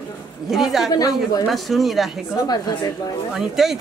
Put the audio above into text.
हेरिरहेको, युट्युबमा सुनिराखेको, अनि त्यही।